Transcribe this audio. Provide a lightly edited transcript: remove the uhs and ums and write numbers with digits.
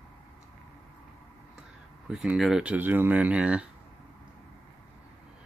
If we can get it to zoom in here.